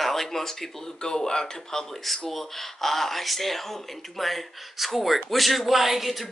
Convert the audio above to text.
Not like most people who go out to public school, I stay at home and do my schoolwork, which is why I get to